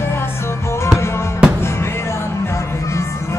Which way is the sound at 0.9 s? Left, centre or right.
Left.